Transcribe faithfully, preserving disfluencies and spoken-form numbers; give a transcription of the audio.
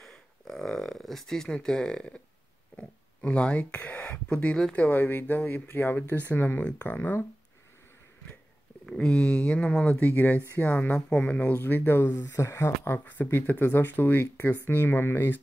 Stisnite like, podijelite ovaj video i prijavite se na moj kanal. I jedna mala digresija, napomena uz video, za, ako se pitate zašto uvijek snimam na isto.